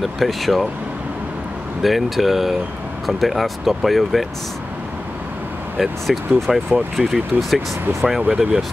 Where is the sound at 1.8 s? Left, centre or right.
Centre.